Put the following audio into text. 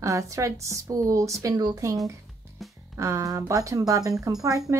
Thread spool spindle thing, bottom bobbin compartment.